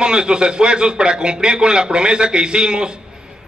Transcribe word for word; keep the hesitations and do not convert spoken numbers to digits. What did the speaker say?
Nuestros esfuerzos para cumplir con la promesa que hicimos.